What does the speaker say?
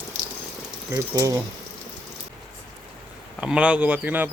அப்படியே போவோம். அம்மலாவுக்கு பார்த்தீங்கன்னா.